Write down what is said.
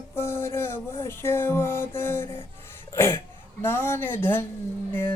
ಪರವಶವಾದರೆ ನಾನೇ ಧನ್ಯ.